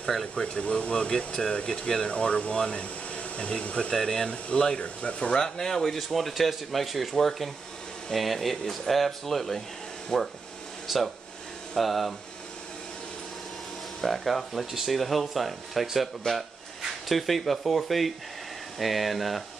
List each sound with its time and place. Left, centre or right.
0.4 s speech: left
4.0 s speech: centre
4.3 s speech: left
5.3 s speech: centre
10.9 s speech: centre
14.0 s speech: centre